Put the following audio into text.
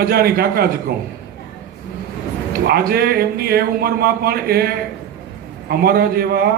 અજાણી કાકા જ કહું. તો આજે એમની એ ઉંમરમાં પણ એ અમારા જેવા.